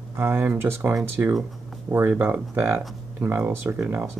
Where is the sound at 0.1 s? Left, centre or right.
Right.